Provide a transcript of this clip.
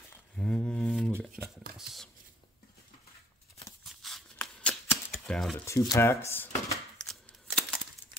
And we got nothing else. Down to 2 packs.